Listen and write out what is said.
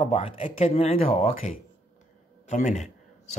4، تأكد من عندها، okay ضمنها.